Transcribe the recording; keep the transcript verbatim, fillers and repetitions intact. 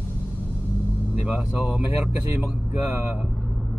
Di ba? So mahirap kasi mag uh,